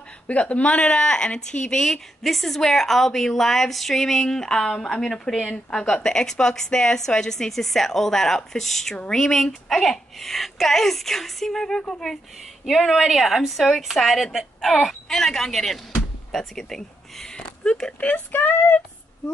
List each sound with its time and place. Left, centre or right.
0.3 s speech: left
1.9 s a woman's voice: centre
12.6 s a woman's voice: centre
15.0 s a woman's voice: centre
18.3 s speech: left